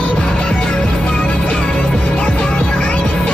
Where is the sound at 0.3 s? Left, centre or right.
Centre.